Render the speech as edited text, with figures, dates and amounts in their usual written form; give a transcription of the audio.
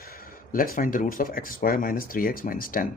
Let's find the roots of x square minus 3x minus 10.